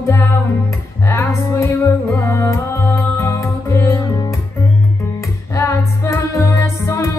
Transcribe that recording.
Down as we were walking. I'd spend the rest of